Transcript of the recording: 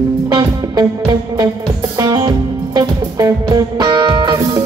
(no speech)